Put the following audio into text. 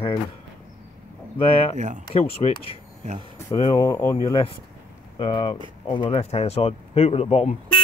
Hand there, kill switch. Yeah. And then on your left, on the left hand side, hooter at the bottom.